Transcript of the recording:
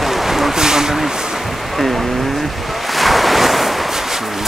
4000番だね。へえ。